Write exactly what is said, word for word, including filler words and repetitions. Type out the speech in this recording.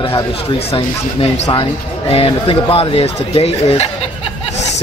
To have his street name signing. And the thing about it is today is.